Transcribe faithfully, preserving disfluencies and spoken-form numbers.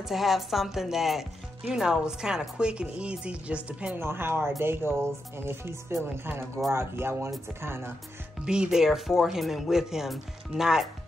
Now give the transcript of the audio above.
To have something that, you know, was kind of quick and easy, just depending on how our day goes. And if he's feeling kind of groggy, I wanted to kind of be there for him and with him, not